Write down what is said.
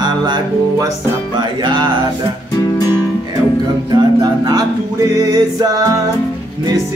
A Lagoa Sapaiada é o cantar da natureza. Nesse